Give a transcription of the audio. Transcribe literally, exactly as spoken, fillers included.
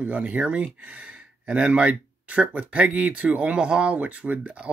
You're gonna hear me. And then my trip with Peggy to Omaha, which would